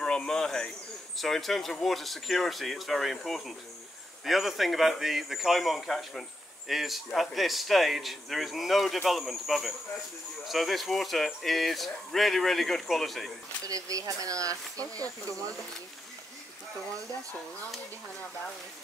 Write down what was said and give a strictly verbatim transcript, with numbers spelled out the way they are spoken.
On Mahe. So in terms of water security, it's very important. The other thing about the, the Kaimon catchment is at this stage there is no development above it. So this water is really, really good quality.